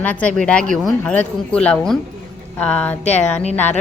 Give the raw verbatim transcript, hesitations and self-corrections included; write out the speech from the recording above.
पानाचा विडा घेऊन हळद कुंकू लावून त्या आणि नारळ.